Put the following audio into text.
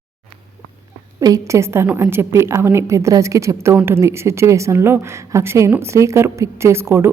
Wait చేస్తాను అని చెప్పి అవని పెద్దిరాజుకి చెప్తూ ఉంటుంది. సిచ్యువేషన్లో అక్షయ్ను శ్రీకర్ పిక్ చేసుకోడు.